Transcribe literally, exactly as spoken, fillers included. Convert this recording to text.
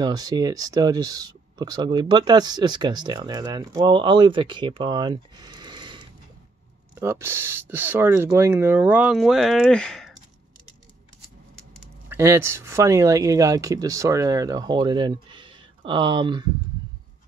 No, see, it still just looks ugly, but that's, it's gonna stay on there then. Well, I'll leave the cape on. Oops, the sword is going the wrong way. And it's funny, like, you gotta keep the sword in there to hold it in. Um,